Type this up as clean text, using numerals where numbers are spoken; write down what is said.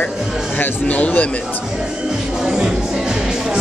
Has no limit.